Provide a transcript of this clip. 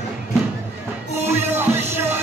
ويا عشاق.